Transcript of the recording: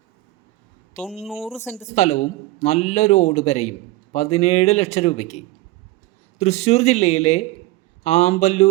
90 cent സ്ഥലവും നല്ലൊരു ഓടുപെരയും 17 ലക്ഷം രൂപയ്ക്ക്. തൃശ്ശൂർ ജില്ലയിലെ ആമ്പല്ലൂർ.